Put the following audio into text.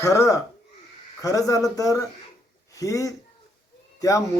खरं झालं तर ही त्या.